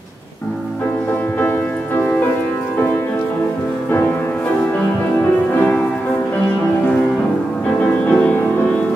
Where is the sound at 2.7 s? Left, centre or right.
Left.